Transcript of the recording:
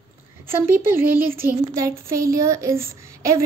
Some people really think that failure is everything.